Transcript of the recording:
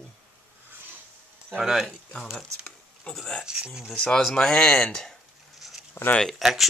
I know. Oh, that's... Look at that. The size of my hand. I know. Actually.